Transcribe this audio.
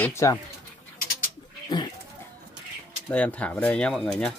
400. Đây em thả vào đây nhé mọi người nhé.